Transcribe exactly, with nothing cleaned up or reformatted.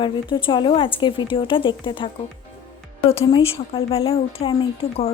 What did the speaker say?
পারবে। তো চলো আজকের ভিডিওটা দেখতে থাকো। প্রথমেই সকালবেলা উঠে আমি একটু গরম।